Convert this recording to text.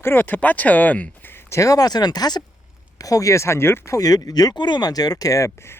그리고 텃밭은 제가 봐서는 5포기에서 한 10그루만 제가 이렇게.